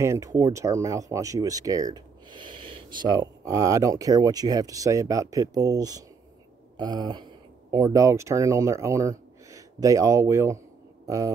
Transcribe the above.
Hand towards her mouth while she was scared. So I don't care what you have to say about pit bulls or dogs turning on their owner. They all will.